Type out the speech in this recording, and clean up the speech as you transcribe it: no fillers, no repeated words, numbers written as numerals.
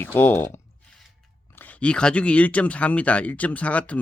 이 가죽이 1.4입니다. 1.4 같으면.